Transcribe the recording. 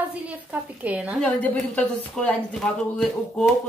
Vasilha ia ficar pequena. Não, depois de botar essas coisas, aí bota o coco.